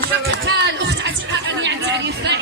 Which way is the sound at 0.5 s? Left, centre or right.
Right.